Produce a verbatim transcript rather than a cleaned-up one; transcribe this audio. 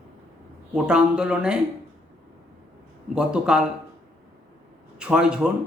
কোটা আন্দোলনে গতকাল ছয়জন।